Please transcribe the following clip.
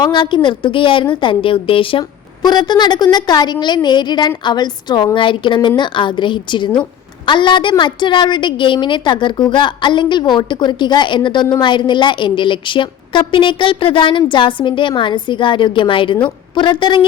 ആക്കി നിർത്തുകയായിരുന്നു തന്റെ ഉദ്ദേശം. പുറത്തു നടക്കുന്ന കാര്യങ്ങളെ നേരിടാൻ അവൾ സ്ട്രോങ് ആയിരിക്കണമെന്ന് ആഗ്രഹിച്ചിരുന്നു. അല്ലാതെ മറ്റൊരാളുടെ ഗെയിമിനെ തകർക്കുക അല്ലെങ്കിൽ വോട്ട് കുറയ്ക്കുക എന്നതൊന്നുമായിരുന്നില്ല എന്റെ ലക്ഷ്യം. കപ്പിനേക്കാൾ പ്രധാനം ജാസ്മിന്റെ മാനസികാരോഗ്യമായിരുന്നു. പുറത്തിറങ്ങി.